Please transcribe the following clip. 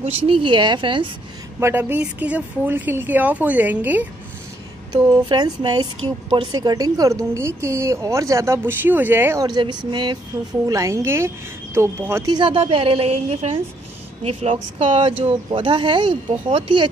कुछ नहीं किया है फ्रेंड्स, बट अभी इसकी जब फूल खिल के ऑफ हो जाएंगे तो फ्रेंड्स मैं इसके ऊपर से कटिंग कर दूंगी कि ये और ज़्यादा बुशी हो जाए, और जब इसमें फूल आएंगे तो बहुत ही ज़्यादा प्यारे लगेंगे फ्रेंड्स। ये फ्लॉक्स का जो पौधा है ये बहुत ही।